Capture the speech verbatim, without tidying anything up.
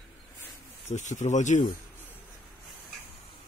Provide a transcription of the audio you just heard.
Coś przyprowadziły.